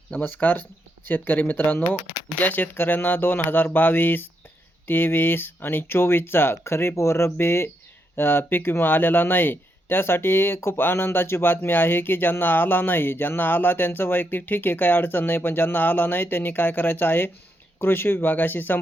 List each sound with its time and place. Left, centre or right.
0.2 s speech: left
7.3 s speech: left